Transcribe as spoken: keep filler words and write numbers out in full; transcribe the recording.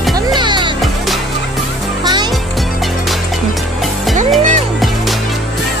Renang. Hai. Renang.